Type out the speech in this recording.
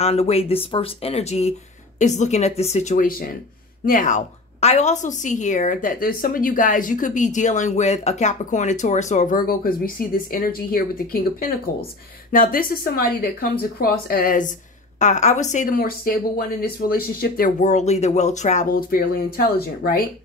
On the way this first energy is looking at this situation. Now, I also see here that there's some of you guys, you could be dealing with a Capricorn, a Taurus, or a Virgo, because we see this energy here with the King of Pentacles. Now, this is somebody that comes across as, I would say, the more stable one in this relationship. They're worldly, they're well-traveled, fairly intelligent, right?